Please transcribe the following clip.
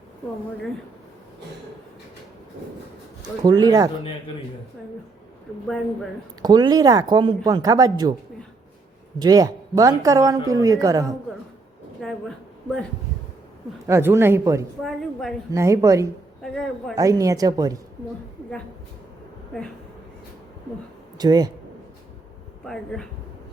ખુલ્લી રાખ. ખુલ્લી રાખો, અમુક પંખા બાજુ જોયા, બંધ કરવાનું પેલું એ કરે હ. હજુ નહીં પરી. નહીં પરી, અહીં નેચે પરી. જોઈએ.